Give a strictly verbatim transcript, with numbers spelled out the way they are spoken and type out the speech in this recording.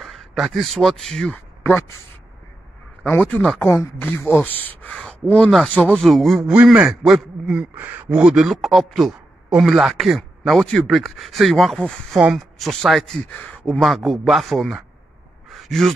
That is what you brought. And what you not come give us? One are supposed to women where we go to look up to. Omlakim. Now what you bring? Say you want to form society. Uma go back for now. Use.